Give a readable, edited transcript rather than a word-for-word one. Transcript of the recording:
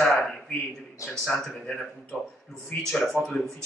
E qui è interessante vedere appunto l'ufficio, la foto dell'ufficio.